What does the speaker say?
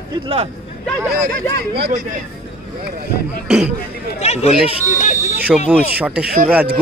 গোলে সবুজ, শটে সুরাজ।